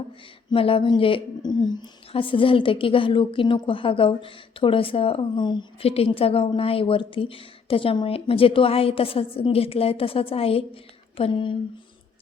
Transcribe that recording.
मला म्हणजे असं झालं होतं की घालू की नको हा गाऊन. थोडासा फिटिंगचा गाऊन आहे वरती, त्याच्यामुळे म्हणजे तो आहे तसाच घेतला आहे तसाच आहे, पण.